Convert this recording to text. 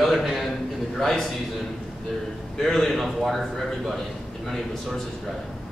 Other hand, in the dry season, there's barely enough water for everybody, and many of the sources dry up.